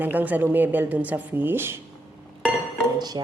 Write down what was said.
Hanggang sa lumebel dun sa fish. Ayan siya.